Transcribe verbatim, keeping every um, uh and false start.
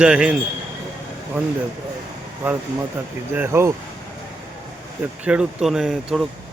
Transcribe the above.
જય હિન્દ, વંદે ભારત માતા કી જય હો. એક ખેડૂતોને થોડુંક.